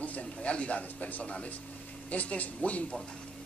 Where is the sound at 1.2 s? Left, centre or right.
Left.